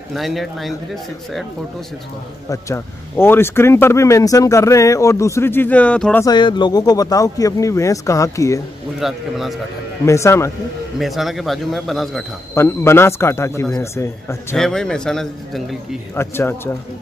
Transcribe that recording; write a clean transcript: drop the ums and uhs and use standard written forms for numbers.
9893684264। अच्छा, और स्क्रीन पर भी मेंशन कर रहे हैं। और दूसरी चीज़ थोड़ा सा ये लोगों को बताओ कि अपनी भैंस कहाँ की है? गुजरात के बनासकांठा की। मेहसाणा की? मेहसाणा के बाजू में बनासकांठा। बनासकांठा की भैंस है। अच्छा, है वही मेहसाणा जंगल की है। अच्छा अच्छा।